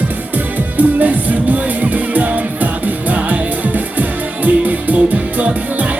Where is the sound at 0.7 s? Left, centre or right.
Right.